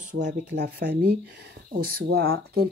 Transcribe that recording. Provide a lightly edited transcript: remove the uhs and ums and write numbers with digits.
Soit avec la famille ou soit.